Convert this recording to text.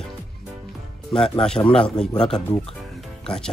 Naasharamu naigura akaduuka ka.